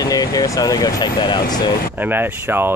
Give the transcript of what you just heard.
Near here, so I'm gonna go check that out soon. I'm at Shaw.